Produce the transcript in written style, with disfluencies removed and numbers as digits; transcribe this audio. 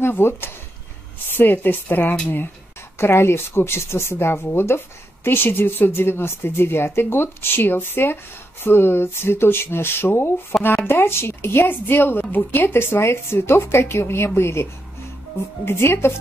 Вот с этой стороны. Королевское общество садоводов, 1999 год, Челси, цветочное шоу. На даче я сделала букеты своих цветов, какие у меня были, где-то в